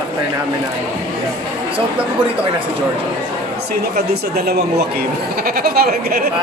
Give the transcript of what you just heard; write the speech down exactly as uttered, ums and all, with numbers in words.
Character namin na ano. Yeah. So, paborito ko na si Georgia. Sino ka dun sa dalawang Joaquin? Parang gano'n.